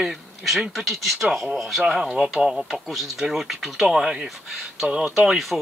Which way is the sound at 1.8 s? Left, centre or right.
Centre.